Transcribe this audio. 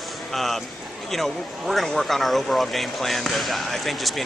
You know, we're going to work on our overall game plan, but I think just being